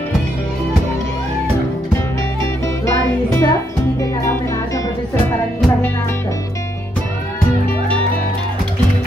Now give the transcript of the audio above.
Larissa, que entregará a homenagem à professora paralímpica Renata.